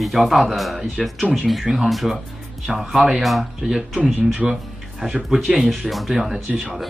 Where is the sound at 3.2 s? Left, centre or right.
Centre.